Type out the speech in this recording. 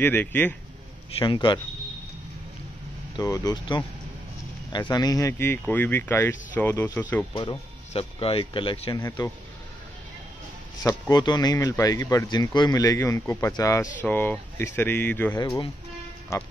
ये देखिए शंकर। तो दोस्तों ऐसा नहीं है कि कोई भी काइट 100-200 से ऊपर हो, सबका एक कलेक्शन है, तो सबको तो नहीं मिल पाएगी, बट जिनको ही मिलेगी उनको 50-100 इस तरह जो है वो।